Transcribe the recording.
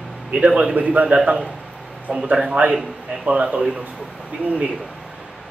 Beda kalau tiba-tiba datang komputer yang lain, Apple atau Linux, oh, bingung nih gitu.